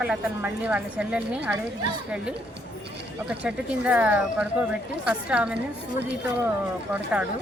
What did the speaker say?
అతను మళ్ళీ వాళ్ళ చెల్లెల్ని అడవికి తీసుకెళ్ళి ఒక చెట్టు కింద పడుకోబెట్టి ఫస్ట్ ఆమెను సూదితో కొడతాడు.